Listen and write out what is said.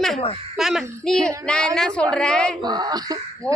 வாமா நீ, நான் என்ன சொல்கிறேன்?